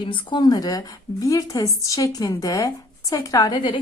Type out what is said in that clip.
Konuları bir test şeklinde tekrar ederek.